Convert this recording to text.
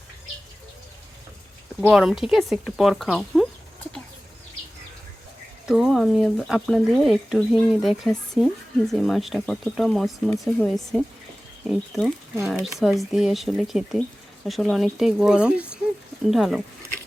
গরম, ঠিক আছে, একটু পর খাও। ঠিক আছে। তো আমি আপনাদের একটু ভেঙে দেখাচ্ছি যে মাছটা কতটা মচমচে হয়েছে। এই তো, আর সস দিয়ে আসলে খেতে আসলে অনেকটাই গরম, ঢালো।